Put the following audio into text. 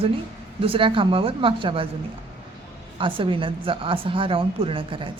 दुसऱ्या खांबावर मागच्या बाजूनी असं विणत असा हा राऊंड पूर्ण करायचा.